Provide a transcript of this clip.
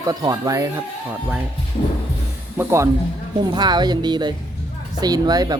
ก็ถอดไว้ครับ ถอดไว้ เมื่อก่อนหุ้มผ้าไว้อย่างดีเลย ซีลไว้แบบ